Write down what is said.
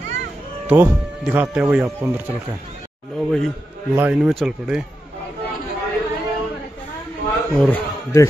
तो दिखाते हैं भाई आपको अंदर चल के। लो भाई लाइन में चल पड़े और देख।